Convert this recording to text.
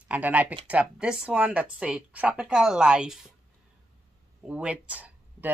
And then I picked up this one that say Tropical Life with the